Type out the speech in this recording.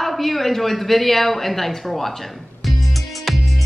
I hope you enjoyed the video, and thanks for watching.